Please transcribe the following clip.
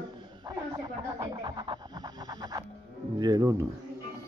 No sé por dónde empezar. Y el 1.